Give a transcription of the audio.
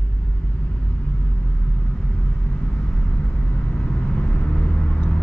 (no speech)